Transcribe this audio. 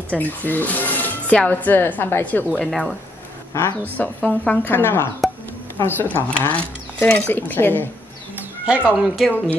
整只，小只375 ml。啊？煮熟放糖。看到吗？放熟糖啊。这边是一片。彼讲叫。